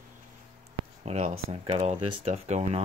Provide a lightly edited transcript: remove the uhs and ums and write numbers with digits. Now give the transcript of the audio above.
What else? I've got all this stuff going on.